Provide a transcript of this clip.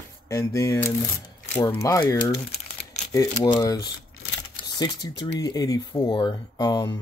And then for Meijer, it was $63.84.